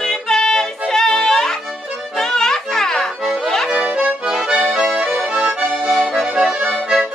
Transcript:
Улыбайся! Оха!